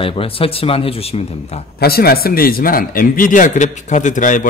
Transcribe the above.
드라이버를 설치만 해주시면 됩니다. 다시 말씀드리지만 엔비디아 그래픽카드 드라이버.